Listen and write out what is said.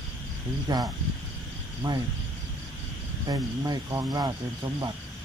ถึงจะ ไม่ครองราชย์เป็นสมบัติ